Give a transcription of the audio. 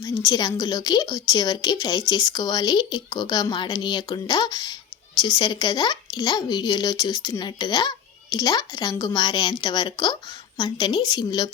మంచి రంగులోకి వచ్చే వరకు ఫ్రై చేసుకోవాలి, ఎక్కువగా మాడనీయకుండా. చూసారు కదా, ఇలా వీడియోలో చూస్తున్నట్టుగా ఇలా రంగు మారేంత వరకు మంటని సిమ్లో.